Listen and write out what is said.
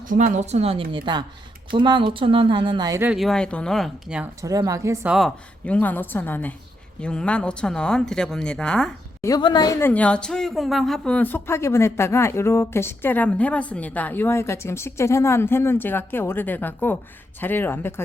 95,000원입니다. 95,000원 하는 아이를 이 아이 돈을 그냥 저렴하게 해서 65,000원에 65,000원 드려봅니다. 이번 아이는요, 초이공방 화분 속파기분 했다가 이렇게 식재를 한번 해봤습니다. 이 아이가 지금 식재를 해놓은 지가 꽤 오래돼갖고 자리를 완벽하게.